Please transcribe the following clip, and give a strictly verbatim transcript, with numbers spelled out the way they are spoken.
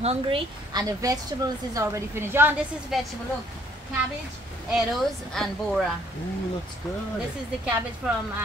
Hungry, and the vegetables is already finished. John, this is vegetable. Look, cabbage, eddoes, and bora. Ooh, looks good. This is the cabbage from.